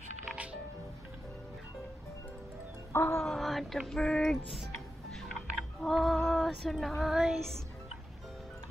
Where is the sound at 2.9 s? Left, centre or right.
Left.